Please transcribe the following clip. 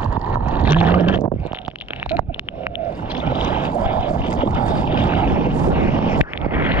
(no speech)